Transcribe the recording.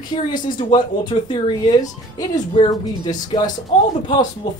Curious as to what Ultra Theory is? It is where we discuss all the possible